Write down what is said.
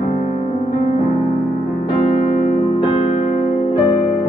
(no speech)